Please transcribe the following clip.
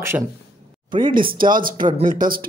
Pre-discharge treadmill test.